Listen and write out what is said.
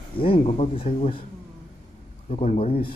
Bien, compacto ese hueso. Loco el Morevis.